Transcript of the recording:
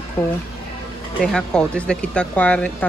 Cor terracota. Esse daqui tá